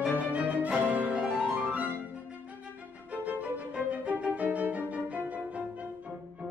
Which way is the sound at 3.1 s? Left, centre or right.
Centre.